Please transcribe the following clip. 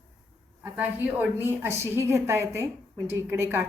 आता ही ओढणी अशीही घेता येते, म्हणजे इकडे काठ.